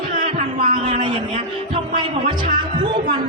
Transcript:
5 ธันวาอะไรอย่างเงี้ยทำไมบอกว่าช้างคู่วัน